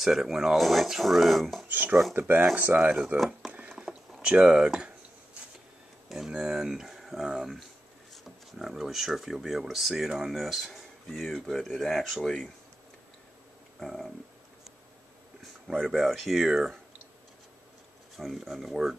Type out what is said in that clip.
Said it went all the way through, struck the back side of the jug, and then I'm not really sure if you'll be able to see it on this view, but it actually right about here on the word.